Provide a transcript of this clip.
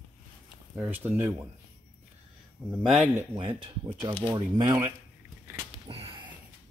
There's the new one. When the magnet went, which I've already mounted.